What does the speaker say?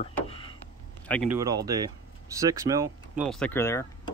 I can do it all day. 6 mil, a little thicker there.